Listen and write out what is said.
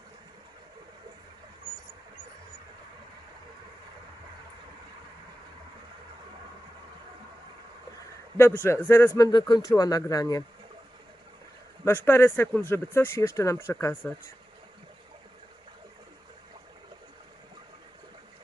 Dobrze, zaraz będę kończyła nagranie. Masz parę sekund, żeby coś jeszcze nam przekazać.